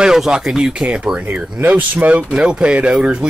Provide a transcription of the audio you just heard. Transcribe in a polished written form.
Smells like a new camper in here. No smoke, no pet odors. We